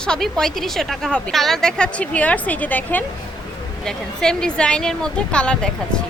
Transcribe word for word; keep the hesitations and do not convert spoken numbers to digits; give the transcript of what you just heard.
সবই পঁয়ত্রিশশো টাকা হবে। কালার দেখাচ্ছি ভিউয়ার্স, এই যে দেখেন, দেখেন সেম ডিজাইনের মধ্যে কালার দেখাচ্ছি।